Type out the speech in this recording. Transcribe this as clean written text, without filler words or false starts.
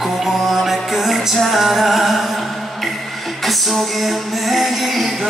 공허함의 끝자락 그 속에 내.